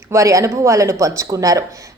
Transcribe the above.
వారి అనుభవాలను పంచుకున్నారు.